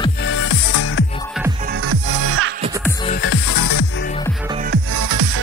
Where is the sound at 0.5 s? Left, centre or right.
Left.